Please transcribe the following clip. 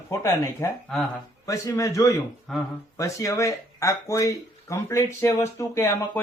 ફોટા નાખ્યા. હા હા પછી મેં જોયું. હા હા પછી હવે આ કોઈ કમ્પ્લીટ છે વસ્તુ કે આમાં કોઈ